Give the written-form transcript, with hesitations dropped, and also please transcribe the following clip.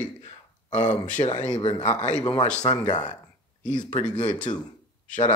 Shit, I even watched Sun God. He's pretty good too. Shout out.